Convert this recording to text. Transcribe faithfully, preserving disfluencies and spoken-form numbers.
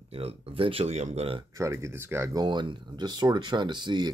You know, eventually I'm gonna try to get this guy going. I'm just sort of trying to see if